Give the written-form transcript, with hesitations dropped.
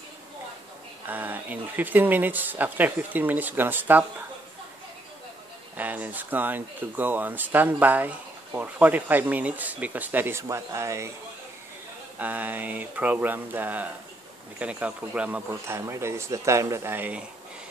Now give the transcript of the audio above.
In 15 minutes, after 15 minutes, it's gonna stop, and it's going to go on standby for 45 minutes, because that is what I programmed the mechanical programmable timer. That is the time that I